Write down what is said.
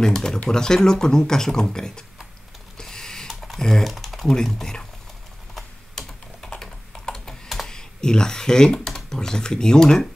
Entero, por hacerlo con un caso concreto. Un entero. Y la G, por definir una,